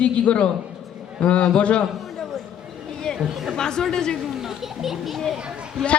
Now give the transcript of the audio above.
কি করো? হ্যাঁ, বসো। পাসওয়ার্ড আছে।